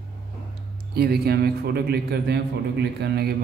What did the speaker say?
ये देखिए, हम एक फ़ोटो क्लिक करते हैं। फ़ोटो क्लिक करने के बाद।